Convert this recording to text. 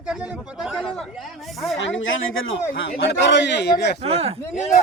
ನಿಮ್ಗೆ ಏನು ಇದಿಲ್ಲ, ಮಾಡ್ತಾರೋ ಇಲ್ಲಿ.